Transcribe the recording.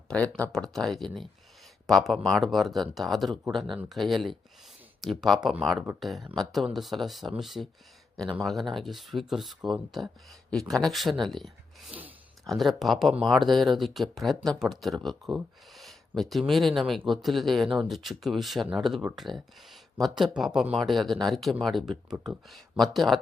ಪ್ರಯತ್ನ ಪಡ್ತಾಯಿದ್ದೀನಿ ಪಾಪ ಮಾಡಬಾರ್ದಂತ. ಆದರೂ ಕೂಡ ನನ್ನ ಕೈಯಲ್ಲಿ ಈ ಪಾಪ ಮಾಡಿಬಿಟ್ಟೆ, ಮತ್ತೆ ಒಂದು ಸಲ ಕ್ಷಮಿಸಿ ನಿನ್ನ ಮಗನಾಗಿ ಸ್ವೀಕರಿಸ್ಕೊ ಅಂತ ಈ ಕನೆಕ್ಷನಲ್ಲಿ. ಅಂದರೆ ಪಾಪ ಮಾಡದೇ ಇರೋದಕ್ಕೆ ಪ್ರಯತ್ನ ಪಡ್ತಿರಬೇಕು. ಮಿತಿಮೀರಿ ನಮಗೆ ಗೊತ್ತಿಲ್ಲದೆ ಏನೋ ಒಂದು ಚಿಕ್ಕ ವಿಷಯ ನಡೆದುಬಿಟ್ರೆ ಮತ್ತೆ ಪಾಪ ಮಾಡಿ ಅದನ್ನು ಅರಿಕೆ ಮಾಡಿ ಬಿಟ್ಬಿಟ್ಟು ಮತ್ತೆ.